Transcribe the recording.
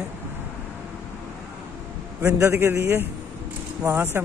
विंदर के लिए। वहाँ से।